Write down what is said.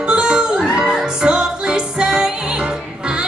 Blue, softly sang.